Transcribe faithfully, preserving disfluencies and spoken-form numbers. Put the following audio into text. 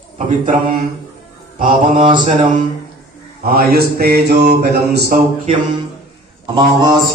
പവിത്രം പാപനാശനം ആയുസ്തേജോ ബലം സൗഖ്യം അമാവാസ്യ.